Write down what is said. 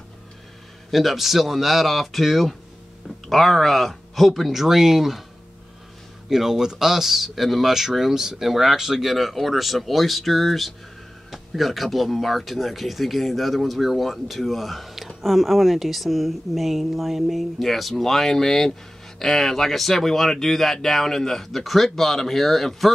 End up sealing that off too. Our hope and dream, you know, with us and the mushrooms, and we're actually gonna order some oysters. We got a couple of them marked in there. Can you think any of the other ones we were wanting to? I want to do some mane, lion mane. Yeah, some lion mane. And like I said, we want to do that down in the creek bottom here. And first,